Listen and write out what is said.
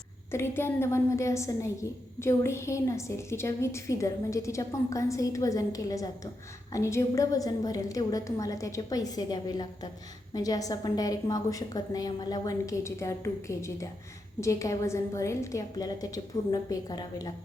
तर इथे अंदमानमध्ये असं नाही आहे, जेवढी हेन असेल तिच्या विथ फिदर म्हणजे तिच्या पंखांसहित वजन केलं जातं आणि जेवढं वजन भरेल तेवढं तुम्हाला त्याचे पैसे द्यावे लागतात. म्हणजे असं आपण डायरेक्ट मागू शकत नाही, आम्हाला 1 kg द्या, 2 kg द्या. जे काय वजन भरेल ते आपल्याला त्याचे पूर्ण पे करावे लागतात.